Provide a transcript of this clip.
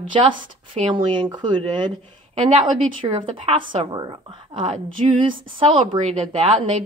Just family included. And that would be true of the Passover. Jews celebrated that, and they